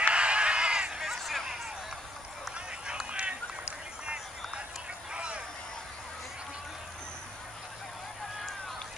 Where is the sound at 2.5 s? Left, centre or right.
Right.